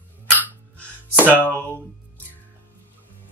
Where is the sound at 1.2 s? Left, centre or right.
Left.